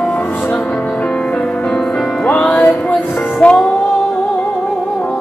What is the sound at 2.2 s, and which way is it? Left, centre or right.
Music, centre.